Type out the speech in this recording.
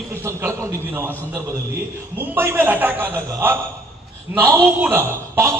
Minister ಕಳ್ಕೊಂಡಿದ್ವಿ ನಾವು ಆ ಸಂದರ್ಭದಲ್ಲಿ. ಮುಂಬೈ ಮೇಲೆ ಅಟ್ಯಾಕ್ ಆದಾಗ ನಾವು ಕೂಡ.